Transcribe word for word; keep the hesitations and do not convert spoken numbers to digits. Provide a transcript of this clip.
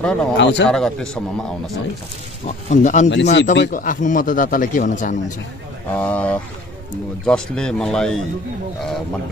अठार गतेसम्ममा आउन सक्छ। अन्तिममा तपाईँको आफ्नो मतदातालाई के भन्न चाहनुहुन्छ? जसले मलाई।